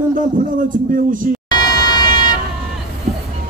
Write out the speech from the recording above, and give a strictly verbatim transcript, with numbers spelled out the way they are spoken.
아름다운 플랑을 준비해 오신.